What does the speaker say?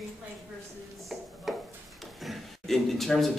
Screenplay versus a book? In terms of